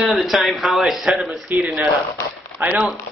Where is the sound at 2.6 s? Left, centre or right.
Right.